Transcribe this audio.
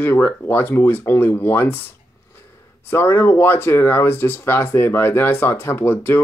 Usually watch movies only once. So I remember watching it and I was just fascinated by it. Then I saw Temple of Doom.